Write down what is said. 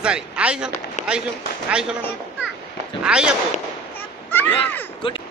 సరే, hi hi hi சொல்லுங்க. Hi చెప్పు.